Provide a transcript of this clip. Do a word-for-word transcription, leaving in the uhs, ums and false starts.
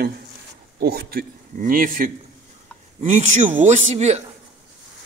Ух ты, нифиг. Ничего себе!